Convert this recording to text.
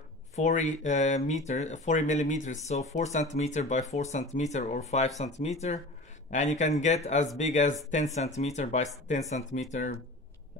40 millimeters, so 4 centimeter by 4 centimeter or 5 centimeter, and you can get as big as 10 centimeter by 10 centimeter.